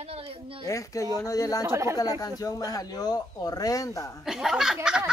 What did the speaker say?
Es que yo no di el ancho porque la canción me salió horrenda.